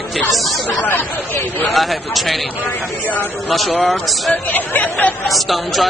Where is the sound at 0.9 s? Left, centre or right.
Left.